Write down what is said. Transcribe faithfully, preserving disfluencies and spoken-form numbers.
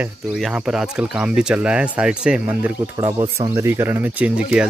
तो यहाँ पर आजकल काम भी चल रहा है, साइड से मंदिर को थोड़ा बहुत सौंदर्यीकरण में चेंज किया।